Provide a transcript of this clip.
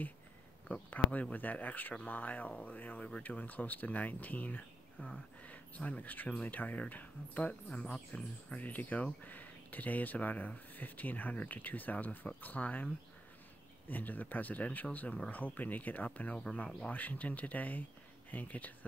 But probably with that extra mile, you know, we were doing close to 19. So I'm extremely tired, but I'm up and ready to go. Today is about a 1,500 to 2,000 foot climb into the Presidentials, and we're hoping to get up and over Mount Washington today and get to the